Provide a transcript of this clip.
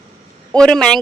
ஒரு மேங்கோ.